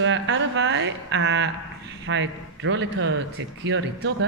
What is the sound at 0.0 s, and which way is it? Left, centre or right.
Speech, right.